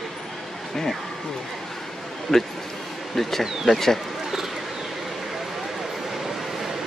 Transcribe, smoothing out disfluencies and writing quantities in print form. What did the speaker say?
នេះដូចចេះដូចចេះ។